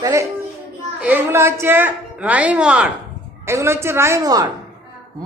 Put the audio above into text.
তাহলে এইগুলো হচ্ছে রাইম ওয়ার্ড, এগুলো হচ্ছে রাইম ওয়ার্ড।